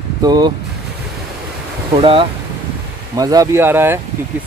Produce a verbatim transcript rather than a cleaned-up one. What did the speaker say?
तो थोड़ा मज़ा भी आ रहा है क्योंकि।